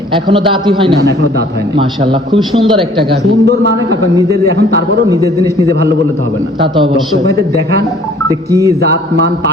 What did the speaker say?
এখনো দাঁতই হয় না? না, এখনো দাঁত হয় না। মাশাআল্লাহ, খুব সুন্দর একটা গাভী। সুন্দর মানে কাকা নিজের, এখন তারপরেও নিজের জিনিস নিজে ভালো বললে তো হবে না। তা তো অবশ্যই। দর্শক ভাইদের দেখান যে কি জাত মান।